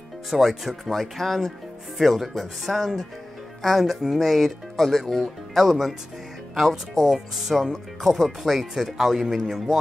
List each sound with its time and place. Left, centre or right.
0.3 s speech: centre